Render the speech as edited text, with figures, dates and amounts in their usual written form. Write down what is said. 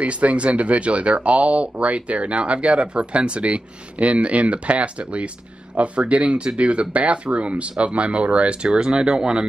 These things individually. They're all right there. Now, I've got a propensity, in the past at least, of forgetting to do the bathrooms of my motorized tours, and I don't want to